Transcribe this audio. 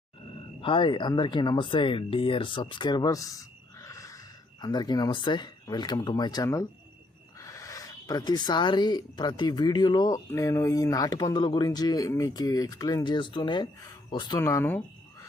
Hi, అందరికీ నమస్తే dear subscribers, అందరికీ నమస్తే. Welcome to my channel. ప్రతిసారి ప్రతి వీడియోలో నేను ఈ నాటు పందుల గురించి మీకు ఎక్స్ప్లెయిన్ చేస్తూనే వస్తున్నాను.